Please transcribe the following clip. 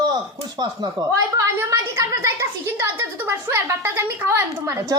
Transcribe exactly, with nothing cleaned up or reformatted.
খুশ পাস না তো। ওই বউ, আমিও মাটি কাটবার যাইতাছি, কিন্তু আজ তোমার শুয়ার বাট্টা আমি খাওয়াম তোমার। আচ্ছা।